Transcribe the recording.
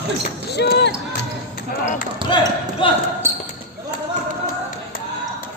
Shoot!